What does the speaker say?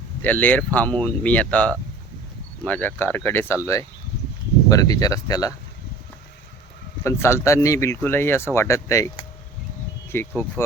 त्या लेअर फार्महून मी आता माझ्या कारकडे चाललो आहे परतीच्या रस्त्याला. पण चालताना बिलकुलही असं वाटत नाही की खूप.